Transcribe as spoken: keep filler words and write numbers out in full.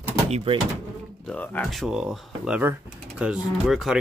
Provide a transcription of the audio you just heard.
E-brake the actual lever, 'cause we're cutting.